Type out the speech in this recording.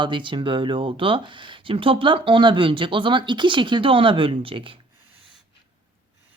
Kaldığı için böyle oldu. Şimdi toplam 10'a bölünecek. O zaman iki şekilde 10'a bölünecek.